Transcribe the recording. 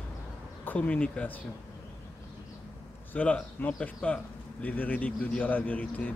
Communication. Cela n'empêche pas les véridiques de dire la vérité.